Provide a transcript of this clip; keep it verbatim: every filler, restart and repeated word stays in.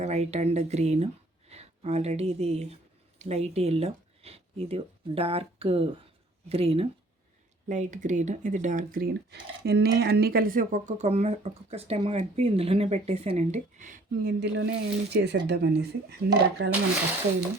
White and green. Already ఇది light yellow, ఇది dark green, light green, ఇది dark green. ఇన్ని అన్నీ కలిసి ఒక్కొక్క కొమ్మ ఒక్కొక్క స్టెమ్ కలిపి ఇందులోనే పెట్టేసానండి. ఇందులోనే అన్నీ చేసేద్దాం అనేసి అన్ని రకాలు మనకు వస్తాయి.